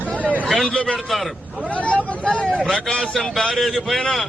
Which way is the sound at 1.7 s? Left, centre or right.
Left.